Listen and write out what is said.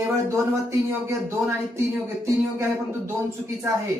केवळ 2 व 3 योग्य, 2 आणि 3 योग्य, 3 योग्य आहे परंतु 2 चुकीचा आहे.